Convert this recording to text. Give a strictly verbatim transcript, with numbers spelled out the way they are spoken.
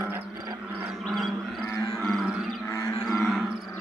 (no speech)